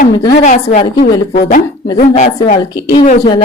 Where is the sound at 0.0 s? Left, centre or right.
Left.